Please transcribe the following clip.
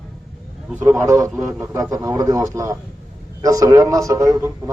दुसरं भाडं असलं, लग्नाचा नवरदेव असला, त्या सगळ्यांना सकाळी उठून पुन्हा.